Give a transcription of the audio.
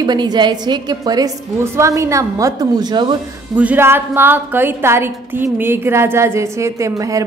બની જાય છે કે પરેશ ગોસ્વામીના મત મુજબ ગુજરાતમાં કઈ તારીખથી મેઘરાજા જે છે તે મહેર.